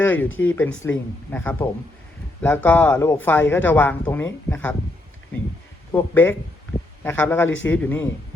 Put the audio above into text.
อยู่ที่เป็น sling นะครับผม แล้วก็ระบบไฟก็จะวางตรงนี้นะครับ นี่พวกเบรก นะครับ แล้วก็ receive อยู่นี่